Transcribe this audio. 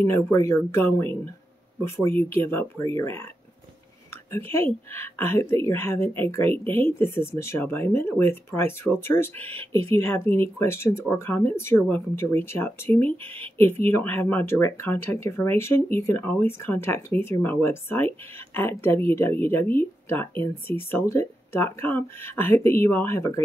Know where you're going before you give up where you're at. Okay, I hope that you're having a great day. This is Michelle Bowman with Price Realtors. If you have any questions or comments, you're welcome to reach out to me. If you don't have my direct contact information, you can always contact me through my website at www.ncsoldit.com. I hope that you all have a great